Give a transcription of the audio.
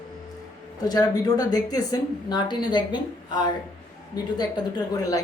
তো যারা ভিডিওটা দেখতেছেন না টেনে দেখবেন, আর ভিডিওতে একটা দুটো করে লাইক।